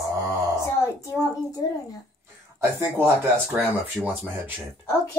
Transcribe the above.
So, do you want me to do it or not? I think we'll have to ask Grandma if she wants my head shaved. Okay.